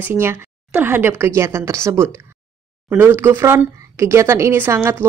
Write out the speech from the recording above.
Terhadap kegiatan tersebut. Menurut Gufron, kegiatan ini sangat